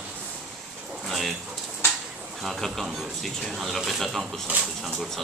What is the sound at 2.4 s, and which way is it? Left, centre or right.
Speech, centre.